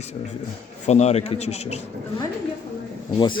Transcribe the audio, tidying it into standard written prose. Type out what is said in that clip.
Фонарики чи ще щось. У мене є фонарик. У вас.